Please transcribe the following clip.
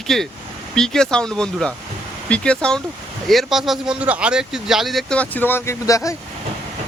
পিকে sound বন্ধুরা, পিকে sound. এর পাশাপাশি বন্ধুরা আরও একটি জালি দেখতে পাচ্ছি, তোমাকে একটু দেখাই।